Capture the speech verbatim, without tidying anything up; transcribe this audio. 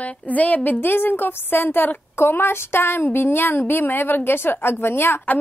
זה יהיה בדיזנגוף סנטר, קומה שתיים, בניין B, מעבר גשר עגבניה.